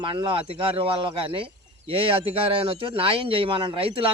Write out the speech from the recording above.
మండలం అధికారుల వల్ల కానీ ఏ అధికారి అయినా వచ్చి న్యాయం చేయమనండి రైతులు.